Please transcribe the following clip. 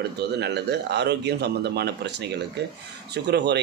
நல்லது. ஆரோக்கியம் சம்பந்தமான பிரச்சனைகளுக்கு சுக்கிரஹோரை.